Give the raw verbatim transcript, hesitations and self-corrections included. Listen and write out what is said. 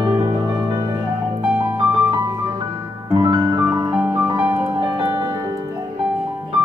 (no speech)